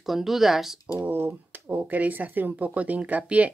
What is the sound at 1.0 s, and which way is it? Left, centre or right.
Speech, right.